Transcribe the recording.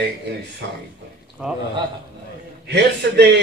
انسان کوں۔ حرص دے